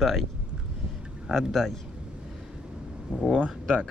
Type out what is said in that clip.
Отдай. Отдай. Во, так.